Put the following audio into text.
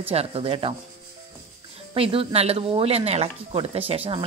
ചേർത്തത് കേട്ടോ. അപ്പോൾ ഇത് നല്ലതുപോലെ ഒന്ന് ഇളക്കി കൊടുത്ത ശേഷം നമ്മൾ